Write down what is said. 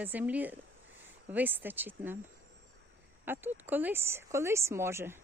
Землі вистачить нам. А тут колись, колись може.